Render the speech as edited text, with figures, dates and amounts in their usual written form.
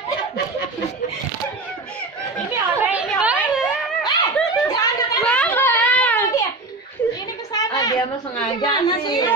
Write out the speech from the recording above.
Ini oleh, ini oleh. Ini ke sana. Ah, dia mah sengaja sih.